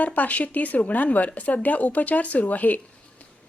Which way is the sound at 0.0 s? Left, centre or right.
Left.